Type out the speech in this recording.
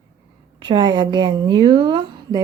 Try again. New.